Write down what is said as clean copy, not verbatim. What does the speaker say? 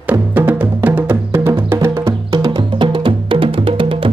(no speech)